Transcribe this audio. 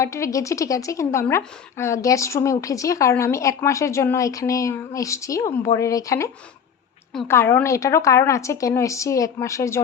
কোয়ার্টারে গেছি ঠিক আছে, কিন্তু আমরা গেস্ট রুমে উঠেছি, কারণ আমি এক মাসের জন্য এখানে এসেছি বরের এখানে। কারণ এটারও কারণ আছে কেন এসেছি এক মাসের জন্য।